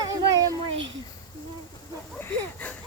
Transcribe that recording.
Moje.